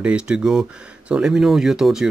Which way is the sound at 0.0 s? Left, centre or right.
Centre.